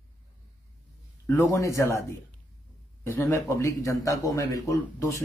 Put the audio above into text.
लोगों ने जला दिया। इसमें मैं पब्लिक जनता को मैं बिल्कुल दोष।